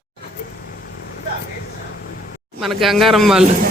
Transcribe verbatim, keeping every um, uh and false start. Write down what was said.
మన గంగారం వాళ్ళు.